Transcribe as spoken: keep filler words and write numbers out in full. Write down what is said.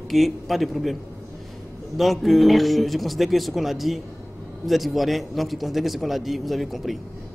Ok, pas de problème. Donc, euh, je considère que ce qu'on a dit, vous êtes ivoirien, donc je considère que ce qu'on a dit, vous avez compris.